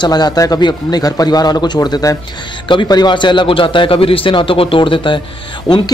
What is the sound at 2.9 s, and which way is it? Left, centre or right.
Speech, left.